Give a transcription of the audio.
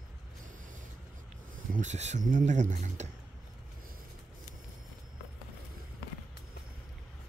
무슨 썩는 데가 나는데.